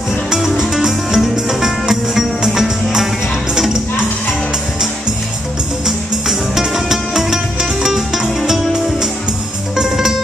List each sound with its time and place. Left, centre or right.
0.3 s music: centre
5.9 s music: centre
9.8 s music: centre